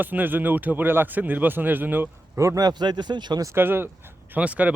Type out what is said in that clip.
নির্বাচনের জন্য উঠে পড়ে লাগছেন, নির্বাচনের জন্য রোডম্যাপ চাইতেছেন, সংস্কারের।